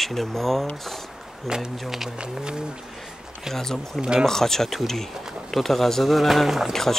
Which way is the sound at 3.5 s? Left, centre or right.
Centre.